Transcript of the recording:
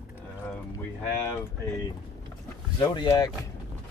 We have a Zodiac.